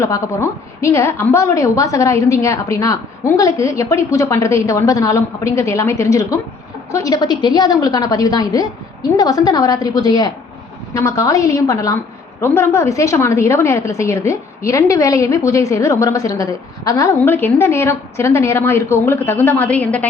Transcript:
பார்க்க போகிறோம். நீங்கள் அம்பாளுடைய உபாசகராக இருந்தீங்க அப்படின்னா உங்களுக்கு எப்படி பூஜை பண்ணுறது இந்த 9 நாளும் அப்படிங்கிறது எல்லாமே தெரிஞ்சிருக்கும். ஸோ இதை பற்றி தெரியாதவங்களுக்கான பதிவு தான் இது. இந்த வசந்த நவராத்திரி பூஜையை நம்ம காலையிலையும் பண்ணலாம். ரொம்ப ரொம்ப விசேஷமானது இரவு நேரத்தில் செய்யறது. இரண்டு வேளையுமே பூஜை செய்யறது ரொம்ப ரொம்ப சிறந்தது. அதனால உங்களுக்கு எந்த நேரம் சிறந்த நேரமாக இருக்கோ, உங்களுக்கு தகுந்த மாதிரி எந்த